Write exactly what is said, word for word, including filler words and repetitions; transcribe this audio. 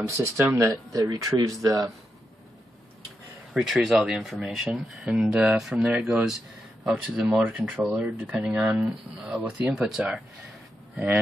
System that, that retrieves the retrieves all the information, and uh, from there it goes out to the motor controller depending on uh, what the inputs are. And